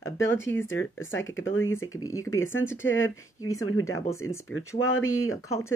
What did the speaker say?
abilities, their psychic abilities. You could be a sensitive, you could be someone who dabbles in spirituality,